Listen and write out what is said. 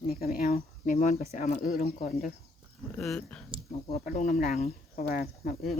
นี่ก็ไม่เอาแม่มอนก็จะเอามาอื้อลงก่อนเด้อ เออ หมากบัวปลาลงน้ำหลังเพราะว่าหมากอื้อ